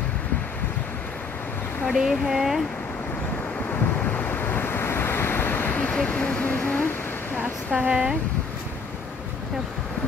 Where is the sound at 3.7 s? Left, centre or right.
Left.